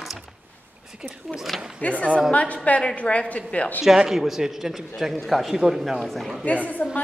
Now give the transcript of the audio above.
I forget who was here. This is a much better drafted bill. Jackie was it, Jackie Scott, she voted no, I think. Yeah. This is a much